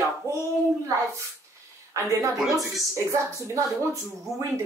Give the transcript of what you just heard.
Whole life, and then now they want to, exactly. So now they want to ruin the